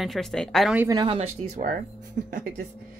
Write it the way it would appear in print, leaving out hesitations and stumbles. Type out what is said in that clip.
Interesting. I don't even know how much these were. I just